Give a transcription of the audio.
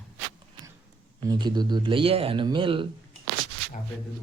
મેં કીધું દૂધ લઈ આય અને મેલ. આપણે તો.